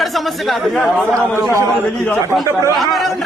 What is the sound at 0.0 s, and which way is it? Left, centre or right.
Speech, centre.